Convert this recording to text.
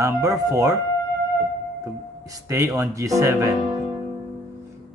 Number 4 to stay on G7.